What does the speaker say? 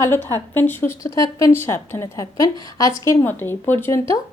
ভালো থাকবেন, সুস্থ থাকবেন, সাবধানে থাকবেন। আজকের মতো এই পর্যন্ত।